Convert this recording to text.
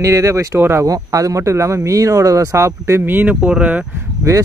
தண்ணியிலே தான் போய் ஸ்டோர் ஆகும். அது மட்டும் இல்லாமல் மீனோட சாப்பிட்டு மீன் போடுற வேஸ்ட்.